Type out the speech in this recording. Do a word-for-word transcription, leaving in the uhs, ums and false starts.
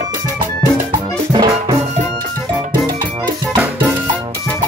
(no speech)